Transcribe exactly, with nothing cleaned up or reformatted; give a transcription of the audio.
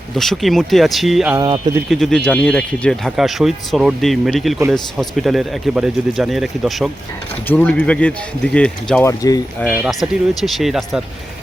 দর্শক, এই মুহূর্তে আছি, আপনাদেরকে যদি জানিয়ে রাখি যে ঢাকা শহীদ সোহরাওয়ার্দী মেডিকেল কলেজ হসপিটালের একেবারে যদি জানিয়ে রাখি দর্শক, জরুরি বিভাগের দিকে যাওয়ার যেই রাস্তাটি রয়েছে সেই রাস্তার।